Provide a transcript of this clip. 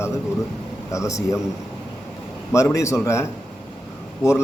ஒரு ரகசியம். மறுபடியும் சொல்கிறேன், 1.